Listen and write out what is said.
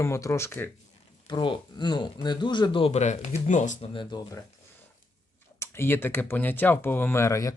Трошки про, ну, не дуже добре, відносно недобре. Є таке поняття в ПВМР, як